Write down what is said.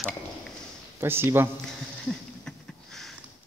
Спасибо.